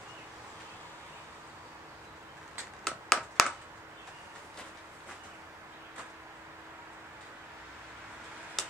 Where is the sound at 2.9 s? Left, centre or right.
Centre.